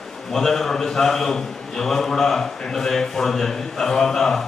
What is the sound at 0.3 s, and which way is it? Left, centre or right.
A man's voice, centre.